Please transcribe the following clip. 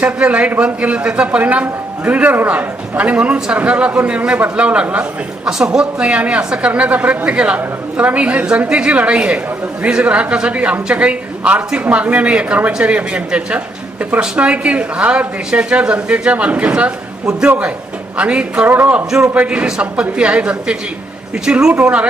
देशातले लाईट बंद केले, त्याचा परिणाम ग्रीडवर होणार आणि म्हणून सरकारला तो निर्णय बदलावा लागला. असं होत नाही आणि असं करण्याचा प्रयत्न केला तर आम्ही, हे जनतेची लढाई आहे वीज ग्राहकासाठी. आमच्या काही आर्थिक मागण्या नाही आहे कर्मचारी अभियंत्याच्या. हे प्रश्न आहे की हा देशाच्या जनतेच्या मालकीचा उद्योग आहे आणि करोडो अब्जो रुपयाची जी संपत्ती आहे जनतेची, हिची लूट होणार आहे.